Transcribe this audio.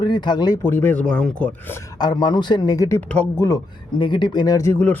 থাকলেই পরিবেশ ভয়ঙ্কর। আর মানুষের নেগেটিভ থটগুলো, নেগেটিভ এনার্জিগুলোর।